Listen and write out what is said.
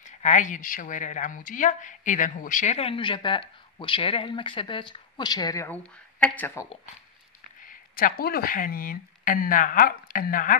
عين الشوارع العمودية، إذن هو شارع النجباء وشارع المكتبات وشارع التفوق. تقول حنين أن.